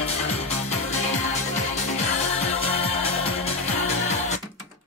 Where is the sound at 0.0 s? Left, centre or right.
Centre.